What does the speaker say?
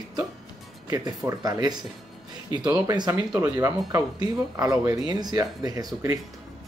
Que te fortalece. Y todo pensamiento lo llevamos cautivo a la obediencia de Jesucristo.